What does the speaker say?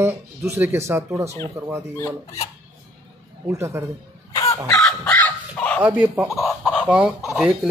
दूसरे के साथ थोड़ा सा वो करवा दी, ये वाला उल्टा कर दे। अब ये पाँव देख।